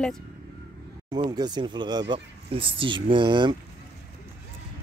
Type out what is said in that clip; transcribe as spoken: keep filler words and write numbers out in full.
المهم جالسين في الغابة الاستجمام.